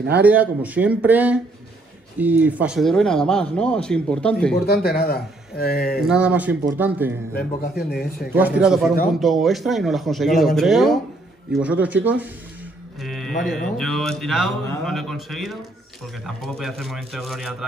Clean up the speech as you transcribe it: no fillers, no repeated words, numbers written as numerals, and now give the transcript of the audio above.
En área, como siempre. Y fase de héroe nada más, ¿no? Así importante. Importante nada. Nada más importante. La invocación de ese. Tú has tirado para un punto extra y no lo has conseguido, creo. ¿Y vosotros, chicos? Mario, ¿no? Yo he tirado, no lo he conseguido, porque tampoco podía hacer momento de gloria atrás.